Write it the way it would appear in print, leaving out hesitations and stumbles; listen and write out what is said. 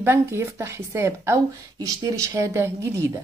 البنك يفتح حساب أو يشتري شهادة جديدة.